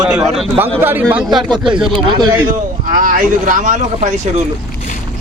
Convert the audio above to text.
Bunk కాడికి 5 గ్రామాలు, ఒక 10 చెరువులు.